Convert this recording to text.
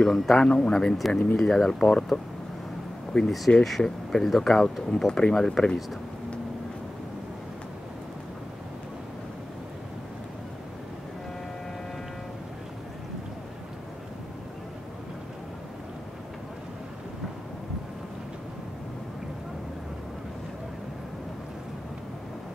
Lontano, una ventina di miglia dal porto, quindi si esce per il dock out un po' prima del previsto.